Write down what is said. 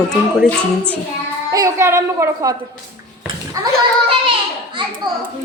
নতুন করে চিনছি। এই ওকে আরম্ভ করো খাওয়াতে। আমাকে অল্প দেবে, অল্প।